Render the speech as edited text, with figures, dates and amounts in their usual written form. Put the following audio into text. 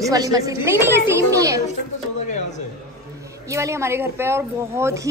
वाली मशीन नहीं, नहीं ये सेम नहीं है, ये वाली हमारे घर पे है और बहुत ही।